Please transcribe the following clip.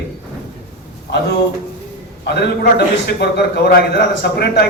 ಅದು ಅದರಲ್ಲಿ ಕೂಡ domestic worker cover ಆಗಿದ್ದಾರೆ. ಅದು ಸಪರೇಟ್ ಆಗಿ.